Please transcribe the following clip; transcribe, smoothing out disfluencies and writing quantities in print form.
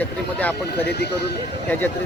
जत्रेमध्ये आपण खरेदी करून या जत्रेत.